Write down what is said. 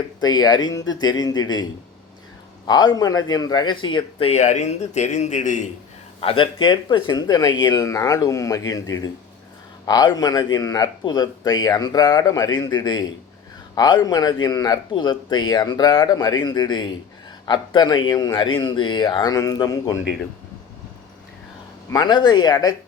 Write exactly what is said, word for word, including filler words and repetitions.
அறிந்து தெரிந்திடு. ஆழ்மனதின் ரகசியத்தை அறிந்து தெரிந்திடு. அதற்கேற்ப சிந்தனையில் நாளும் மகிழ்ந்திடு. ஆழ்மனதின் அற்புதத்தை அன்றாடம் அறிந்திடு. ஆழ்மனதின் அற்புதத்தை அன்றாடம் அறிந்திடு. அத்தனையும் அறிந்து ஆனந்தம் கொண்டிடு. மனதை அடக்கி.